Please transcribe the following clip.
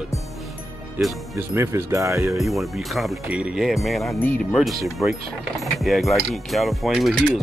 This Memphis guy here, he want to be complicated. Yeah, man, I need emergency brakes. Yeah, like he in California with heels.